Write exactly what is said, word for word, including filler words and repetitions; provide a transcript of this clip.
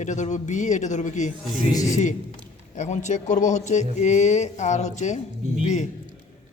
এটা ধরবো বি, এটা ধরবো কি? সি। এখন চেক করব হচ্ছে এ আর হচ্ছে বি।